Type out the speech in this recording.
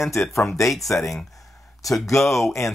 It from date setting to go and